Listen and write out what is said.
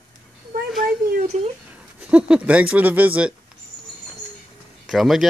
Bye-bye, beauty. Thanks for the visit. Come again.